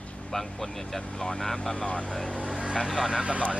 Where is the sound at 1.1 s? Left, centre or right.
Left.